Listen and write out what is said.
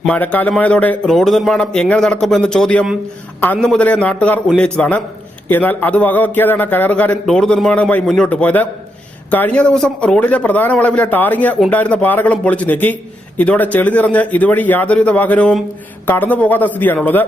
മഴക്കാലമായതോടെ road നിർമ്മാണം എങ്ങനെ നടക്കുമെന്ന ചോദ്യം അന്നു മുതലേ നാട്ടുകാർ ഉന്നയിച്ചതാണ്. എന്നാൽ അത് വകവയ്ക്കാതെയാണ് കരാറുകാരൻ റോഡ് നിർമ്മാണവുമായി മുന്നോട്ട് പോയത്. കഴിഞ്ഞ ദിവസം റോഡിലെ പ്രധാന വളവിലെ ടാറിങ് ഉണ്ടായിരുന്ന പാറകളും പൊളിച്ചു നീക്കി. ഇതോടെ ചെളി നിറഞ്ഞ് ഇതുവഴി യാതൊരുവിധ വാഹനവും കടന്നു പോകാത്ത സ്ഥിതിയാണുള്ളത്.